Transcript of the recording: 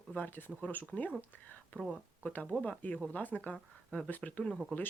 Вартісну хорошу книгу про кота Боба і його власника, безпритульного колишнього.